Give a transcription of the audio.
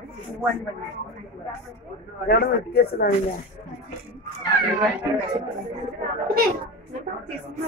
അവിടെ നിർത്തി വെച്ചതാണല്ലേ.